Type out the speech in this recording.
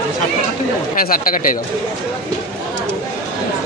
হ্যাঁ, 60 টাকাটাই দাও।